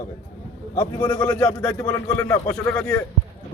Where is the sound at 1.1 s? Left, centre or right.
Centre.